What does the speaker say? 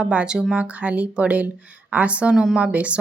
બાજુમાં ખાલી પડેલ આસનોમાં બેસવા.